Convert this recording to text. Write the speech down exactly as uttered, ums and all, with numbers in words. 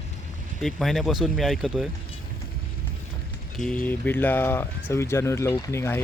एक महिन्यापासून मी ऐकतो आहे की बीडला सव्वीस जानेवारीला ओपनिंग आहे.